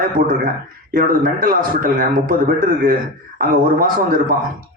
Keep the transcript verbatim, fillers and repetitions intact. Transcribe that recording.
போட்டிருக்கேன். என்னோட மென்டல் ஹாஸ்பிட்டலுங்க, முப்பது பெட் இருக்கு. அங்கே ஒரு மாதம் வந்து இருப்பான்.